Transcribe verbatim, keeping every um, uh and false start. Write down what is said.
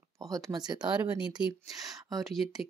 बहुत मज़ेदार बनी थी। और ये।